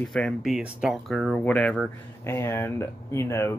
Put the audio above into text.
fan, be a stalker or whatever, and, you know,